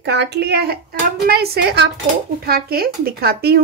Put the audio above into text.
काट लिया है। अब मैं इसे आपको उठा के दिखाती हूँ।